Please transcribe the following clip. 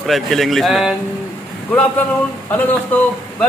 Subscribe के लिए English में। And good afternoon, hello दोस्तों।